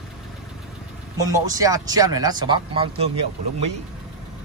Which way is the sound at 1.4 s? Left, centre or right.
Centre.